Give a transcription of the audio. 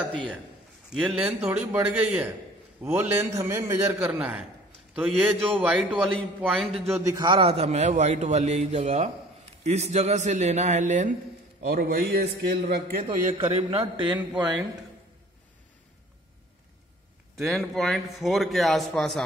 आती है। ये लेंथ थोड़ी बढ़ गई है, वो लेंथ हमें मेजर करना है। तो ये जो वाइट वाली पॉइंट जो दिखा रहा था मैं, वाइट वाली जगह, इस जगह से लेना है लेंथ, और वही स्केल रख के तो ये करीब ना 10.4 के आसपास।